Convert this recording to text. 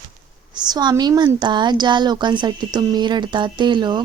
स्वामी म्हणतात, ज्या लोकांसाठी तुम्ही रडता ते लोक.